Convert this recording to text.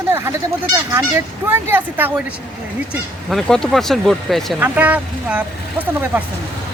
100-এর মধ্যে 120 আছে, তাও এটা নিশ্চিত। মানে কত পার্সেন্ট ভোট পেয়েছেন? আমরা 95%।